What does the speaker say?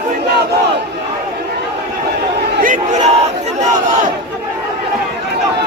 Inquilab.